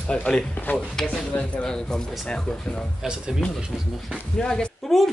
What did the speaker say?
Hi. Olli. Paul. Gestern sind wir in den angekommen. Ja, cool, genau. Erster Termin oder schon was gemacht? Ja, gestern. Boom!